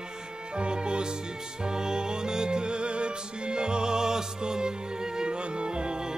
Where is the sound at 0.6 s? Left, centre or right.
Right.